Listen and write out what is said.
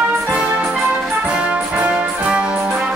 (no speech)